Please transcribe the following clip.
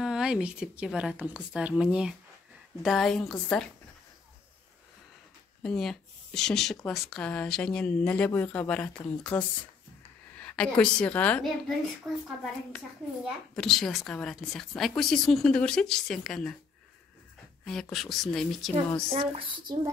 Ай, мектепке баратын қыздар, міне, дайын қыздар. Міне, үшінші классқа және нулевойға баратын қыз. Айкосиға. Мен бірінші классқа баратын сияқтымын, иә? Бірінші классқа баратын сияқтысың. Айкоси, сумкаңды көрсетші сен, кәні. Аякош осындай Микки Маус. Мынаны көрсетейін ба?